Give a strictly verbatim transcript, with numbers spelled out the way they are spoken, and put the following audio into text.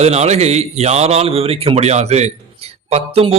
அதன் அழகை யாராலும் விவரிக்க முடியாது. பத்தொன்பது.